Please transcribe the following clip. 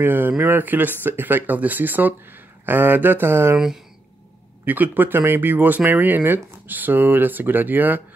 Miraculous effect of the sea salt. You could put maybe rosemary in it, so that's a good idea.